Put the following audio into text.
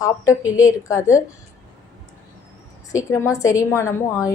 சாப்பிட்ட ஃபீலே இருக்காது. சீக்கிரமாக செரிமானமும் ஆகிடும்.